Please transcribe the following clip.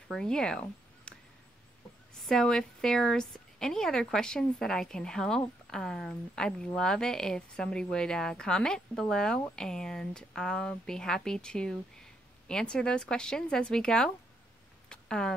for you. So if there's any other questions that I can help, I'd love it if somebody would comment below, and I'll be happy to answer those questions as we go.